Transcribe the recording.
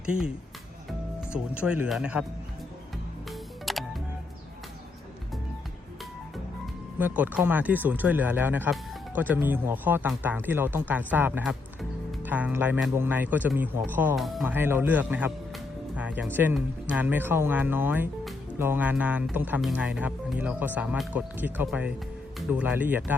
ที่ ศูนย์ช่วยเหลือนะครับ เมื่อกดเข้ามาที่ศูนย์ช่วยเหลือแล้วนะครับ ก็จะมีหัวข้อต่างๆ ที่เราต้องการทราบนะครับ ทางไลน์แมนวงในก็จะมีหัวข้อมาให้เราเลือกนะครับ อย่างเช่น งานไม่เข้างานน้อย รองานนานต้องทำยังไงนะครับ อันนี้เราก็สามารถกดคลิกเข้าไป ดูรายละเอียดได้